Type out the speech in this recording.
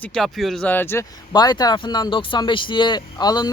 Yapıyoruz aracı. Bayi tarafından 95 diye alınmış.